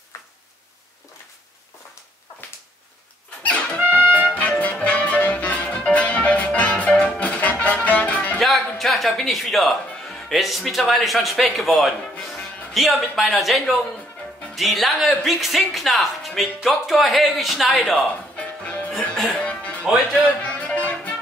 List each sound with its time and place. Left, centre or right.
3.4 s music: centre
3.7 s music: right
4.4 s music: left
8.4 s music: centre
10.0 s speech: centre
18.0 s music: centre